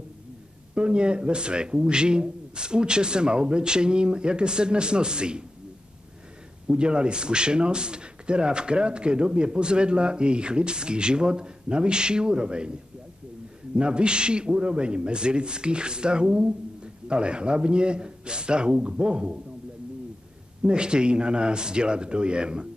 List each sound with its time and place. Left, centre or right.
0.7 s a man's voice: right
6.7 s a man's voice: right
13.7 s a man's voice: right
20.6 s a man's voice: right